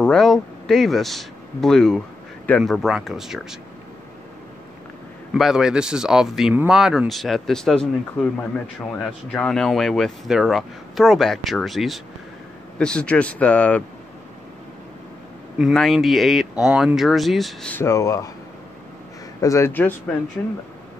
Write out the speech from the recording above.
Terrell Davis blue Denver Broncos jersey. And by the way, this is of the modern set. This doesn't include my Mitchell & Ness John Elway with their throwback jerseys. This is just the 98 on jerseys. So, as I just mentioned,